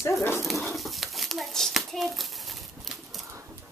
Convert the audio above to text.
Scissors. Much tape.